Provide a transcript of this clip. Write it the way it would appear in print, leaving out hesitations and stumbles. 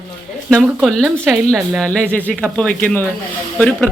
നമുക്ക് കൊല്ലം സ്റ്റൈലിലല്ല അല്ലേ ചേച്ചി കപ്പ വെക്കുന്നത്? ഒരു